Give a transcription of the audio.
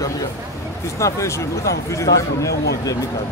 It's not finished. Put am video. Start from here one there, make I.